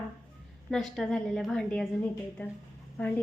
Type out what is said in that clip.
नाश्ता झालेल्या, भांडी अजून इथं इथं भांडी.